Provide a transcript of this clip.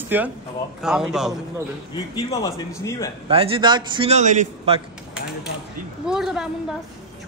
İstiyorsun? Tamam. Tamam, onu da aldık. Büyük değil mi ama senin için iyi mi? Bence daha küçüğünü al Elif. Bak. Bence tamam değil mi? Bu arada ben bunu da.